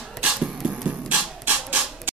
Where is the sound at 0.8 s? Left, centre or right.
Right.